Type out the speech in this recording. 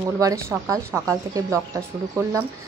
মঙ্গলবারের সকাল সকাল থেকে ব্লগটা শুরু করলাম।